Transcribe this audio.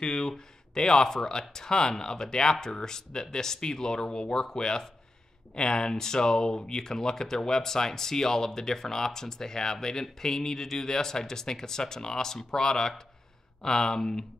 They offer a ton of adapters that this Speedloader will work with. And so you can look at their website and see all of the different options they have. They didn't pay me to do this. I just think it's such an awesome product.